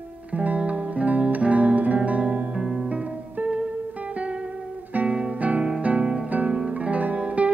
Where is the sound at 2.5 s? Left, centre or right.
Right.